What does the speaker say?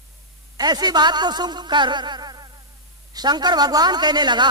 ऐसी बात को सुनकर शंकर भगवान कहने लगा।